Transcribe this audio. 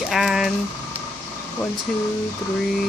And 1, 2, 3.